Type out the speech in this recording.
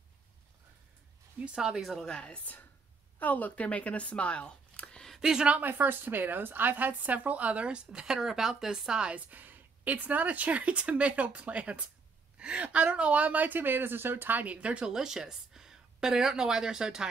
You saw these little guys. Oh, look, they're making a smile. These are not my first tomatoes. I've had several others that are about this size. It's not a cherry tomato plant. I don't know why my tomatoes are so tiny. They're delicious, but I don't know why they're so tiny.